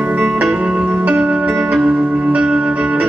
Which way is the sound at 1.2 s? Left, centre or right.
Right.